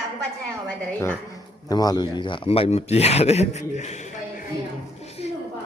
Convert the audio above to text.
ဟိုဘက်ခြမ်းရောပဲတရေ မြန်မာလိုရေးတာအမိုက်မပြေရတယ်။